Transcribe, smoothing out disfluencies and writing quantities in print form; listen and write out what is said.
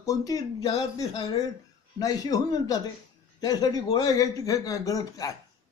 कोणती जगातली थायरॉईड नाहीशी होऊनच जाते, त्यासाठी गोळ्या घ्यायची काय गरज काय?